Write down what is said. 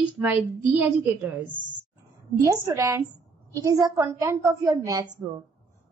By the Educators. Dear students, it is a content of your maths book.